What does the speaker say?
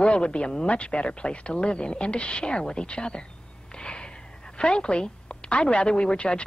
World would be a much better place to live in and to share with each other. Frankly, I'd rather we were judged.